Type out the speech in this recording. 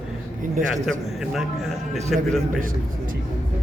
अशा यांना निश्चित दिलंच पाहिजे. ठीक.